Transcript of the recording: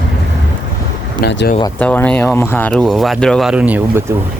ના જો વાતાવરણ આમ સારું, વાદળવાળું ને એવું બધું.